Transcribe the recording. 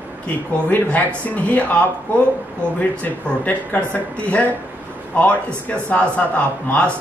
कि Covid vaccine ही आपको Covid से प्रोटेक्ट कर सकती है और इसके साथ साथ आप मास्क।